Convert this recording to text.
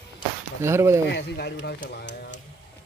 10 रुपये। ऐसी गाड़ी उठा के चलाया यार।